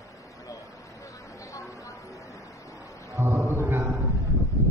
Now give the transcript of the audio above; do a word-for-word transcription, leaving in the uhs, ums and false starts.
ขอบพระคุณครับ